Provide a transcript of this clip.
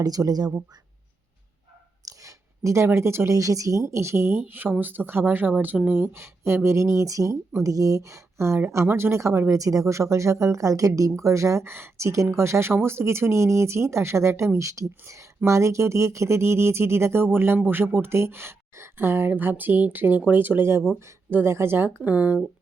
বাড়ি চলে যাব। দিদার বাড়িতে চলে এসেছি, এসে সমস্ত খাবার সবার জন্য বেড়ে নিয়েছি ওদিকে। আর আমার জন্য খাবার বেড়েছি। দেখো সকাল সকাল কালকে ডিম কষা, চিকেন কষা সমস্ত কিছু নিয়ে নিয়েছি, তার সাথে একটা মিষ্টি। মাদেরকে ওদিকে খেতে দিয়ে দিয়েছি, দিদাকেও বললাম বসে পড়তে। আর ভাবছি ট্রেনে করেই চলে যাব, তো দেখা যাক।